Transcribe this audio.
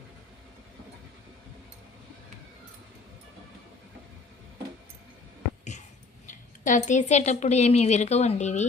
ఇలా తీసేటప్పుడు ఏమి విరగవండి ఇవి.